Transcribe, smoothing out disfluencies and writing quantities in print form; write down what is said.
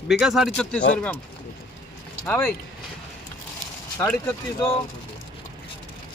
बिका 3650 रुपया। हाँ भाई, 3650।